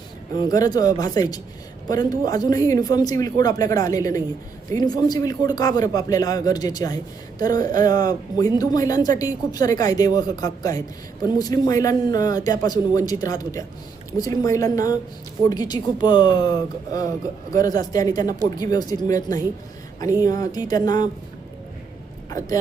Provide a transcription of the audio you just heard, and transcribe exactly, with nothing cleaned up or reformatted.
गरज भासायची. परंतु अजूनही uniform civil code आपल्याकडे आलेलं नाही आहे. तर uniform civil code का बरं आपल्याला गरजेचे आहे? तर हिंदू महिलांसाठी खूप सारे कायदे व हक्क आहेत, पण मुस्लिम महिलांना त्यापासून वंचित राहत होत्या. मुस्लिम महिलांना पोटगीची खूप गरज असते आणि त्यांना पोटगी व्यवस्थित मिळत नाही आणि ती त्यांना त्या.